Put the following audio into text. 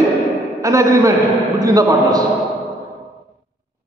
An agreement between the partners.